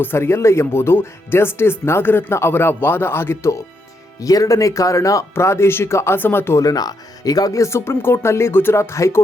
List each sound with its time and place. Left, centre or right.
0.0 s speech: left
4.2 s speech: left
5.3 s speech: left
6.1 s speech: left
6.6 s speech: left
7.8 s speech: left